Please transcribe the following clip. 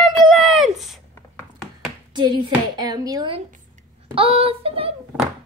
Ambulance! Did you say ambulance? Awesome.